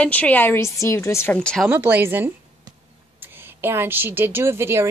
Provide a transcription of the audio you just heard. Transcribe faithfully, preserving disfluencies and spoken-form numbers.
Entry I received was from Telma Blazin, and she did do a video.